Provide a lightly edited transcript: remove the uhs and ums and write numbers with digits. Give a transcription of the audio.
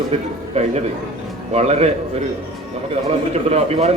കഴിഞ്ഞത് വളരെ ഒരു നമുക്ക് നമ്മളെ സംബന്ധിച്ചിടത്തോളം അഭിമാനം.